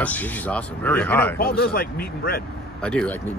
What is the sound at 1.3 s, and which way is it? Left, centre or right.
Speech, left.